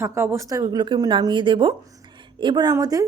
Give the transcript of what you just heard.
থাকা অবস্থায় ওইগুলোকে আমি নামিয়ে দেব। এবার আমাদের